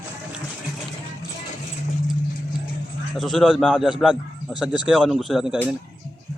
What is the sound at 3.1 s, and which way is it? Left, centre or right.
Speech, centre.